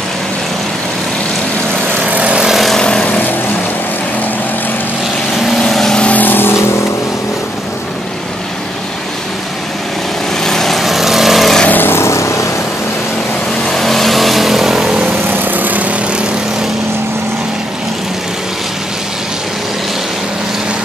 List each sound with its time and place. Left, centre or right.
2.0 s vehicle: right
2.5 s vehicle: centre
2.8 s vehicle: centre
5.6 s vehicle: centre
6.0 s vehicle: left
10.4 s vehicle: centre
11.6 s vehicle: left
13.7 s vehicle: centre
15.2 s vehicle: right